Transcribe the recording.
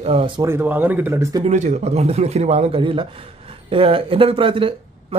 Sorry, ഇത് വാങ്ങാനും കിട്ടില്ല, ഡിസ്കണ്ടിന്യൂ ചെയ്തു. അതുകൊണ്ട് നിങ്ങൾക്ക് ഇനി വാങ്ങാൻ കഴിയില്ല. എന്റെ അഭിപ്രായത്തിൽ.